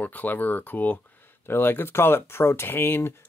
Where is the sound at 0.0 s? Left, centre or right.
Left.